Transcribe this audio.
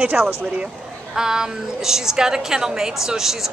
You tell us, Lydia? She's got a kennelmate, so she's